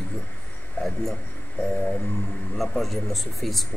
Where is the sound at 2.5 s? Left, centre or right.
Centre.